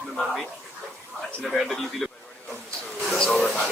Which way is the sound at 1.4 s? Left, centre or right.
Centre.